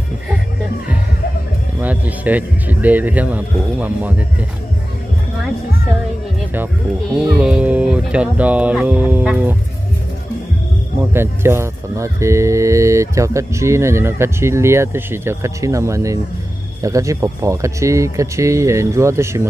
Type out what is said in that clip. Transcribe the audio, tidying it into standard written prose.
Mà chỉ chơi chỉ để thế mà bù mà mò thế thế. Cho bù hú lô, cho đò lô. Mua cái cho thằng nó thì cho cái chi này nó cái chi lia thì chỉ cho cái chi nào mà nên cho cái chi bỏ bỏ cái chi rúa thì mà.